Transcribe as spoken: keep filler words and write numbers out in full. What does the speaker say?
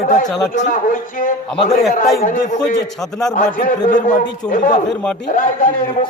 এটা চালাচ্ছি। আমাদের একটাই উদ্দেশ্য যে ছাতনার মাটি প্রেমের মাটি, চণ্ডীদাসের মাটি।